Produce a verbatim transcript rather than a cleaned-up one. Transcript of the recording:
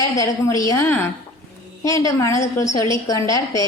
தடுக்க முடியும் என்று மனதுக்குள் சொல்லிக்கொண்டார்.